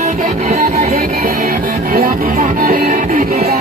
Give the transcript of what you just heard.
Yang paling.